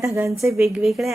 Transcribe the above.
ढगांचे वेगवेगळे.